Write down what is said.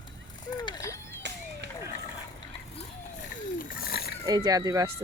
এই যে আদিবা আসছে।